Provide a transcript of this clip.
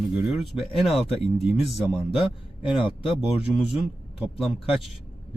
Görüyoruz ve en alta indiğimiz zaman da en altta borcumuzun toplam kaç